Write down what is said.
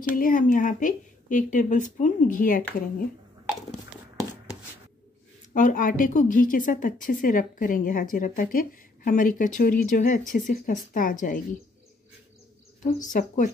के लिए हम यहाँ पे 1 टेबलस्पून घी ऐड करेंगे और आटे को घी के साथ अच्छे से रब करेंगे हाजिरा, ताकि हमारी कचौरी जो है अच्छे से खस्ता आ जाएगी। तो सबको।